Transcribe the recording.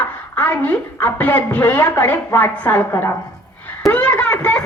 आणि आपल्या ध्येयाकडे वाटचाल करा. ध्येय गाठण्यासाठी.